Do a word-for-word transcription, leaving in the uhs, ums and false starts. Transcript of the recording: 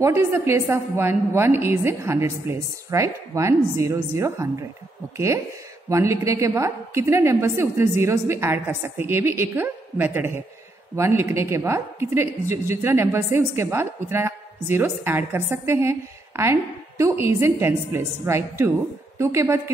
What is the place of one? One is in hundreds place, right? One zero zero hundred. Okay. One लिखने के बाद कितने number से उतने zeros भी ऐड कर सकते हैं, ये भी एक मेथड है। वन लिखने के बाद कितने जितना नंबर है उसके बाद उतना जीरोस ऐड कर सकते हैं। And two is in tens place, right? Two two के बाद।